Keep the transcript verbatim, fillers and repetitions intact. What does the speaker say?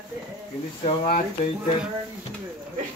Kinisou Jaden.